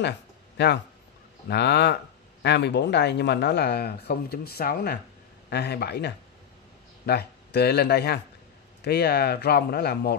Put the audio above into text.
Nè, thấy không? Đó, A14 đây nhưng mà nó là 0.6 nè, A27 nè. Đây, từ đây lên đây ha. Cái ROM của nó là 1.